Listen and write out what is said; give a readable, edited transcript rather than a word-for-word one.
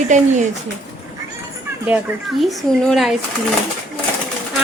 এটা নিয়েছে, দেখো কি সুন্দর আইসক্রিম।